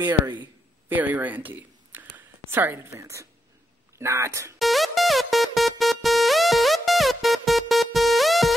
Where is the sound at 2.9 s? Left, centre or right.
Right.